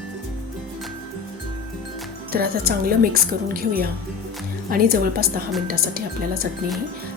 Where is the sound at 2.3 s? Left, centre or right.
Centre.